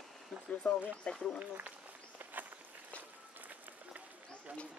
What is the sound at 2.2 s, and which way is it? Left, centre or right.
Walk, right.